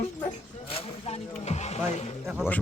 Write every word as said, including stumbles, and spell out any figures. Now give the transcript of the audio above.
ভাই এখন।